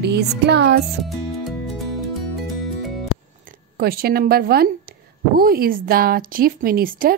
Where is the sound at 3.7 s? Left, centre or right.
Right.